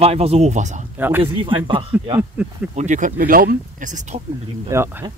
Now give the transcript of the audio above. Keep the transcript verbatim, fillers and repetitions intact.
War einfach so Hochwasser. Ja. Und es lief ein Bach, ja. Und ihr könnt mir glauben, es ist trocken geblieben da Ja. Ne?